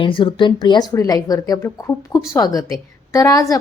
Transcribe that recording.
Friends, Ritu and Priya's foodie लाईफवरती आपलं खूप खूप स्वागत आहे. तर आज